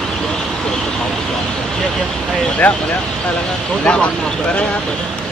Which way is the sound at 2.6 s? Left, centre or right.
Left.